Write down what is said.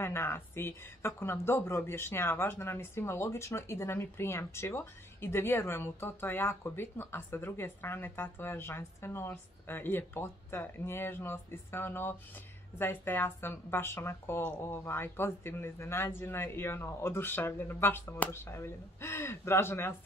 Nas i kako nam dobro objašnjavaš, da nam je svima logično i da nam je prijemčivo i da vjerujemo u to, to je jako bitno, a sa druge strane ta tvoja ženstvenost, ljepota, nježnost i sve ono, zaista ja sam baš onako pozitivno iznenađena i ono oduševljena, baš sam oduševljena. Dražena, ja.